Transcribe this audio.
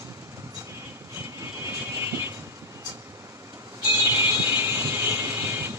(no speech)